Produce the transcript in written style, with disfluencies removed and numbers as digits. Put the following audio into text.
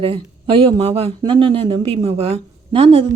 ಅಯ್ಯೋ ಮಾವ, ನನ್ನನ್ನು ನಂಬಿ ಮಾವ, ನಾನು ಅದನ್ನು.